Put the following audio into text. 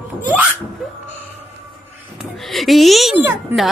Ih, nah.